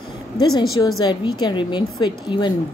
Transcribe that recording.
This ensures that we can remain fit even